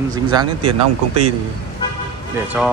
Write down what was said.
Dính dáng đến tiền nong công ty thì để cho.